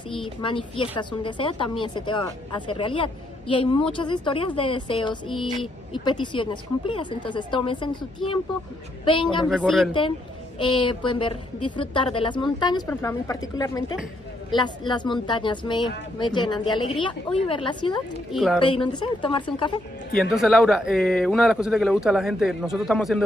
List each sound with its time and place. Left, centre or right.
0.2 s a woman's voice: centre
9.0 s a woman's voice: centre
9.5 s speech: centre
10.6 s a woman's voice: centre
18.3 s speech: centre
18.6 s a woman's voice: centre
20.2 s speech: centre